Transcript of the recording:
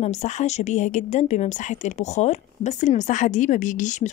ممسحة شبيهة جدا بممسحة البخار، بس الممسحة دي ما بيجيش.